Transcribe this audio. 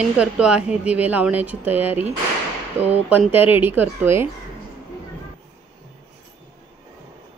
करतो आहे दिवे लावण्याची तयारी, तो पंत्या रेडी करतोय.